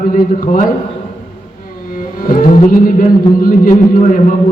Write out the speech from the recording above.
દે તો ખવાય? ધૂંધલીની બેન ધૂંધલી જેવી જ હોય, એમાં.